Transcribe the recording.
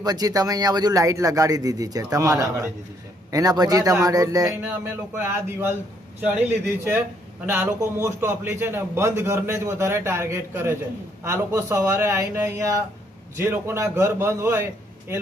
પછી તમે અહીંયા બધું લાઇટ લગાડી દીધી છે તમારા? લગાડી દીધી છે. એના પછી થોડા જાગૃત તમારે એટલે થઈને અમે લોકોએ આ દિવાલ ચણી લીધી છે અને આ લોકો મોસ્ટ ઓફલી છે ને બંધ ઘરને જ વધારે ટાર્ગેટ કરે છે. આ લોકો સવારે આવીને અહીંયા જે લોકોના ઘર બંધ હોય એ.